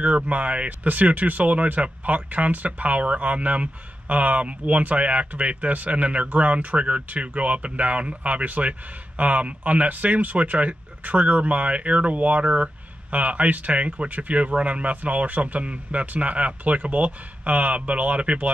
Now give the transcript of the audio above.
The CO2 solenoids have constant power on them once I activate this, and then they're ground triggered to go up and down, obviously. On that same switch, I trigger my air to water ice tank, which if you have run on methanol or something, that's not applicable, but a lot of people